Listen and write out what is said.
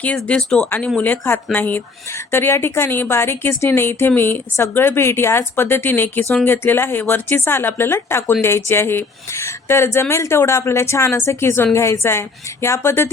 किस दिसतो आणि मुले खात नाहीत. तर या ठिकाणी बारीक किसणीने इथे मी सगळे बीट याच पद्धतीने किसून घेतलेलं आहे. वरची साल आपल्याला टाकून द्यायची आहे. तर जमेल तेवढं आपल्याला छान असं किसून घ्यायचं आहे. या पद्धतीने.